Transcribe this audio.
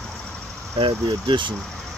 Add the addition.